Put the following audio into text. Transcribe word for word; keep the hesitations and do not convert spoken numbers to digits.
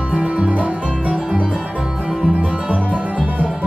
(no speech)